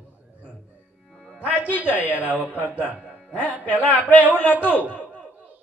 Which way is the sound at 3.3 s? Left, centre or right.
Left.